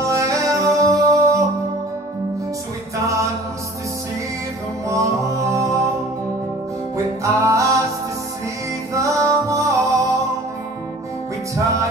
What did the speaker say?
So we dance to save them all. We ask to save them all. We tie.